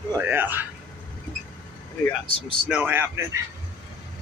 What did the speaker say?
Oh yeah, we got some snow happening.